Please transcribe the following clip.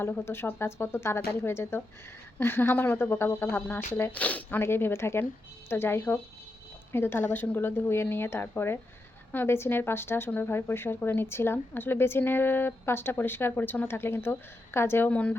হতো, সব কাজ কত তাড়াতাড়ি হয়ে যেত। আমার মতো বোকা বোকা ভাবনা আসলে অনেকেই ভেবে থাকেন। তো যাই হোক, এই তো থালা বাসনগুলো ধুয়ে নিয়ে তারপরে বেসিনের পাশটা সুন্দরভাবে পরিষ্কার করে নিচ্ছিলাম। আসলে বেসিনের পাশটা পরিষ্কার পরিচ্ছন্ন থাকলে কিন্তু কাজেও মন।